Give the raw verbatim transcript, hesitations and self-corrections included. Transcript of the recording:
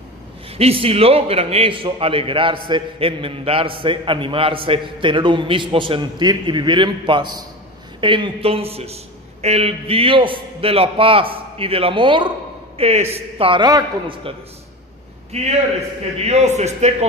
Y si logran eso, alegrarse, enmendarse, animarse, tener un mismo sentir y vivir en paz, entonces el Dios de la paz y del amor estará con ustedes. ¿Quieres que Dios esté con